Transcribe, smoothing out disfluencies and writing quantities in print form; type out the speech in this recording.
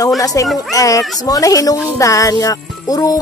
Huna sa imong ex mo na hinungdan nga uro.